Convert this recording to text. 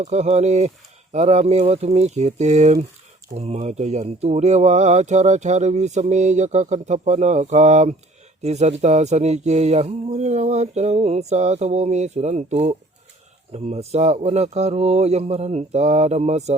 คหาเน อารามเม วัตถุมิ เขเต ภุมมา จายันตุ เทวา ชะละถะละวิสะเม ยักขะคันธัพพะนาคา ติฏฐันตา สันติเก ยัง มุนิวะระวะจะนัง สาธะโว เม สุณันตุ ธัมมัสสะวะนะกาโร อะยัมภะทันตา ธัมมัสสะ